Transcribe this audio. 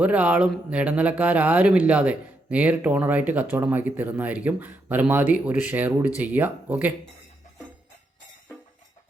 ഒരാളും ഇടനിലക്കാരാരുമില്ലാതെ നേരിട്ട് ഓണറായിട്ട് കച്ചവടമാക്കി തരുന്നതായിരിക്കും. പരമാവധി ഒരു ഷെയർ കൂടി ചെയ്യുക. ഓക്കെ.